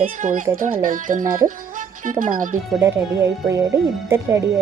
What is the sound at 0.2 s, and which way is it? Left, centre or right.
Speech, right.